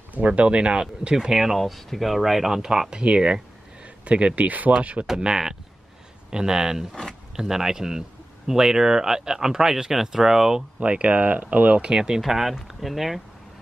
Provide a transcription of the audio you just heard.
We're building out two panels to go right on top here to be flush with the mat. And then I can later, I'm probably just gonna throw like a little camping pad in there.